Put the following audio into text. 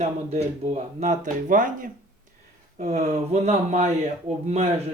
Ця модель була на Тайвані. Вона має обмеження.